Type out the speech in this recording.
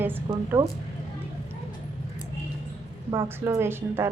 వేసుకుంటూ బాక్స్లో వేసిన తర్వాత.